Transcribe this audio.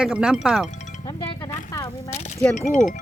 งกับน้ำเปล่า น้ำแดงกับน้ำเปล่ามีไหม เทียนคู่